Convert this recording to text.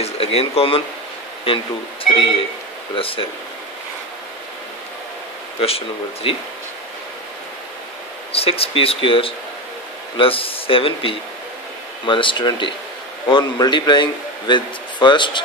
Is again common into 3a plus 7. Question number 3. 6p square plus 7p minus 20. On multiplying with first